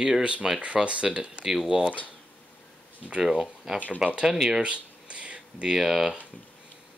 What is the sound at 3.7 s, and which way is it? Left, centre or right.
Speech, centre.